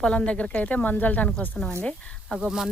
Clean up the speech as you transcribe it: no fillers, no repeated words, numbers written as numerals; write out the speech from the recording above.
పొలం దగ్గరికి అయితే మందు చల్లడానికి వస్తున్నామండి. అగో మందు.